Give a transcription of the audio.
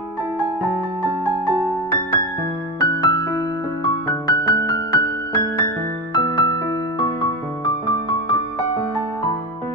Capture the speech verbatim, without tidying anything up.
(no speech)